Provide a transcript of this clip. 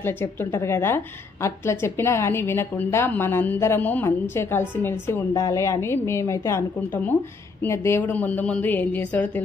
అట్లా చెప్తుంటారు కదా. అట్లా చెప్పినా కానీ వినకుండా మనందరము మంచిగా కలిసిమెలిసి ఉండాలి అని మేమైతే అనుకుంటాము. ఇంకా దేవుడు ముందు ముందు ఏం చేస్తాడో.